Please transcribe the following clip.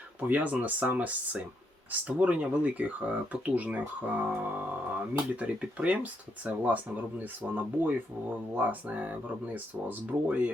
Пов'язане саме з цим. Створення великих потужних мілітарі підприємств, це власне виробництво набоїв, власне виробництво зброї.